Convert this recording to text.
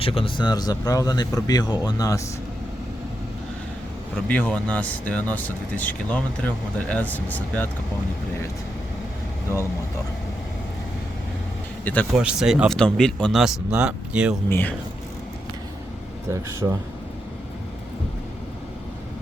Кондиціонер заправлений. Пробігу у нас 92 тисячі кілометрів, модель S 75, повний привід. Dual Motor. І також цей автомобіль у нас на пневмі. Так що.